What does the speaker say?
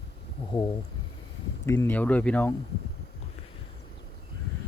โอ้โห ดินเหนียวด้วยพี่น้อง